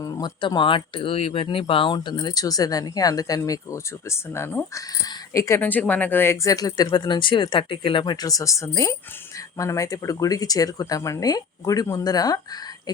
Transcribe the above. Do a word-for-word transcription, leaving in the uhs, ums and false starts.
మొత్తం ఆర్ట్ ఇవన్నీ బాగుంటుందండి చూసేదానికి, అందుకని మీకు చూపిస్తున్నాను. ఇక్కడ నుంచి మనకు ఎగ్జాక్ట్లీ తిరుపతి నుంచి థర్టీ కిలోమీటర్స్ వస్తుంది. మనమైతే ఇప్పుడు గుడికి చేరుకున్నామండి. గుడి ముందర.